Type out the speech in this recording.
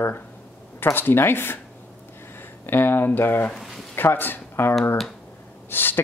Trusty knife and cut our stick.